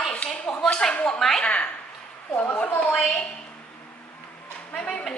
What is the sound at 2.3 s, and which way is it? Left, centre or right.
Speech, left.